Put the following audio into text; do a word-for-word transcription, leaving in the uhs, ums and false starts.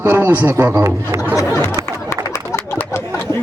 કરવું છે કોક આવું.